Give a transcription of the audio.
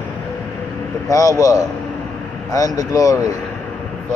The power and the glory.